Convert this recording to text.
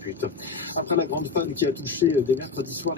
Après la grande panne qui a touché dès mercredi soir.